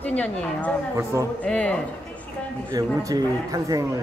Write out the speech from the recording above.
주년이에요. 벌써? 네. 예, 우물치 탄생을.